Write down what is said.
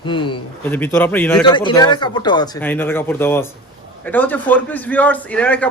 এই যে ভিতরে আপনার ইনারের কাপড় দেওয়া আছে। কাপড়টাও আছে। হ্যাঁ, ইনারের কাপড় দেওয়া আছে। এটা হচ্ছে 4 পিস ভিউয়ার্স, ইনারের।